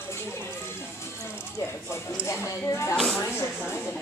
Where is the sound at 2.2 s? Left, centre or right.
Left.